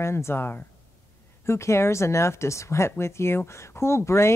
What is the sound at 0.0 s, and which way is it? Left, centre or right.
Speech, left.